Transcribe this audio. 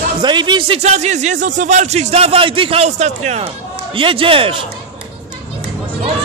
Zajebisty czas jest, jest o co walczyć, dawaj, dycha ostatnia! Jedziesz!